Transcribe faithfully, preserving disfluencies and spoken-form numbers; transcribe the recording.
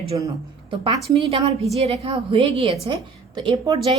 জন্য। তো পাঁচ মিনিট আমার ভিজিয়ে রাখা হয়ে গিয়েছে। তো এ পর্যায়ে।